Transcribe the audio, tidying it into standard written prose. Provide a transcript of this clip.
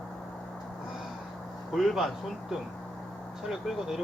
골반, 손등, 채를 끌고 내려.